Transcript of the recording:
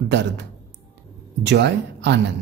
दर्द, जॉय आनंद।